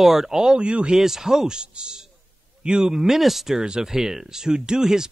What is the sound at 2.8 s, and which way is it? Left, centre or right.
Speech, centre.